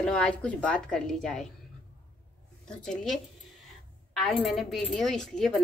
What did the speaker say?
चलो आज कुछ बात कर ली जाए। तो चलिए, आज मैंने वीडियो इसलिए बना।